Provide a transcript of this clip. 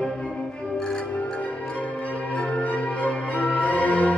(no speech)